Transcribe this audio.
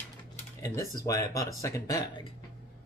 And this is why I bought a second bag.